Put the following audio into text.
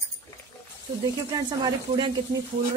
तो देखिए फ्रेंड्स, हमारी पूड़ियाँ कितनी फूल।